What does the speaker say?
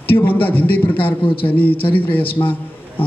त्योभन्दा भिन्दै प्रकारको चाहिँ नि चरित्र यसमा।